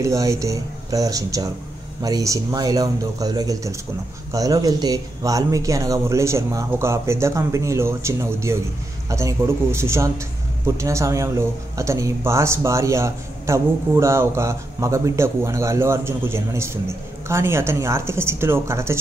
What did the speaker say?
అయితే ప్రదర్శించారు. మరి ఈ సినిమా ఎలా ఉందో కథలోకి వెళ్ళి తెలుసుకుందాం. కథలోకి వెళ్తే వాల్మీకి అనగా మురళీ శర్మ ఒక పెద్ద కంపెనీలో చిన్న ఉద్యోగి. అతని కొడుకు సుశాంత్ పుట్టిన సమయంలో అతని బాస్ భార్య టబు కూడా ఒక మగబిడ్డకు అనగా అల్లు అర్జున్కు జన్మనిస్తుంది. కానీ అతని ఆర్థిక స్థితిలో కలత.